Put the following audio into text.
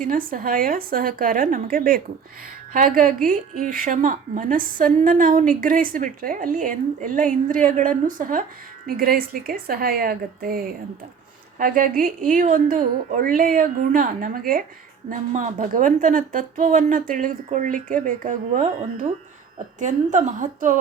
ಸಹಾಯ ಸಹಕಾರ ನಮಗೆ ಬೇಕು. ಹಾಗಾಗಿ ಈ ಶಮ, ಮನಸ್ಸನ್ನು ನಾವು ನಿಗ್ರಹಿಸಿಬಿಟ್ರೆ ಅಲ್ಲಿ ಎಲ್ಲ ಇಂದ್ರಿಯಗಳನ್ನು ಸಹ ನಿಗ್ರಹಿಸಲಿಕ್ಕೆ ಸಹಾಯ ಆಗುತ್ತೆ ಅಂತ. ಹಾಗಾಗಿ ಈ ಒಂದು ಒಳ್ಳೆಯ ಗುಣ ನಮಗೆ ನಮ್ಮ ಭಗವಂತನ ತತ್ವವನ್ನು ತಿಳಿದುಕೊಳ್ಳಲಿಕ್ಕೆ ಬೇಕಾಗುವ ಒಂದು ಅತ್ಯಂತ ಮಹತ್ವ.